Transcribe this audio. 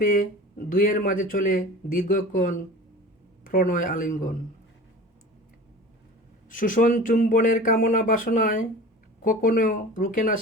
পেয়ে দুয়ের মাঝে চলে দীর্ঘক্ষণ প্রণয় আলিঙ্গন। শোষণ চুম্বনের কামনা বাসনায় কখনো রুখে না।